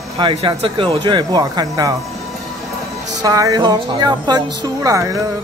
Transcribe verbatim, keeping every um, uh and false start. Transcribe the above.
拍一下这个，我觉得也不好看到。彩虹要喷出来了。